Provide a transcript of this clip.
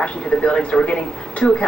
Into the building, so we're getting two accounts.